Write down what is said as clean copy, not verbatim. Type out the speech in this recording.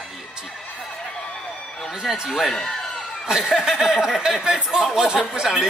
的演技。我们现在几位了？被错，完全不想理。